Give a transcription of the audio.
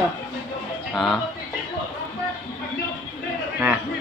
Đó. Nè.